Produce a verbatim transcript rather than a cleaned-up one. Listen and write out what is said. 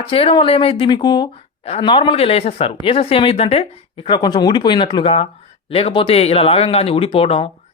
చేయడం వల్ల ఏమైద్ది మీకు, నార్మల్గా ఇలా వేసేస్తారు. వేసేస్తే ఏమైందంటే ఇక్కడ కొంచెం ఊడిపోయినట్లుగా, లేకపోతే ఇలా లాగంగానే ఊడిపోవడం.